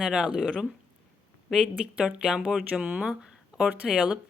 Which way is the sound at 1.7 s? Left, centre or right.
Right.